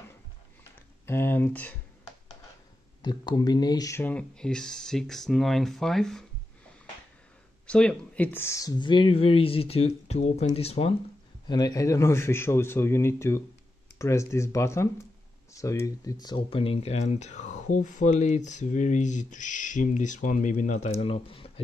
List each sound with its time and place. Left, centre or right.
1.0 s a man's voice: centre
3.0 s speech: centre
7.6 s a man's voice: centre; by 21.5 s left